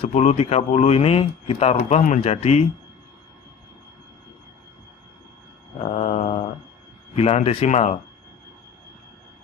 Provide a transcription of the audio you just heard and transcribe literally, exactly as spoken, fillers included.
Sepuluh tiga puluh ini kita rubah menjadi uh, bilangan desimal.